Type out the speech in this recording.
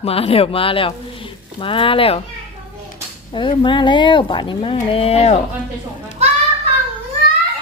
มาแล้วมาแล้ว มาแล้ว เออมาแล้วบาดนี้มาแล้ว ไปส่งก่อน